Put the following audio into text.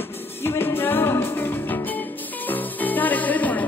You wouldn't know. Not a good one.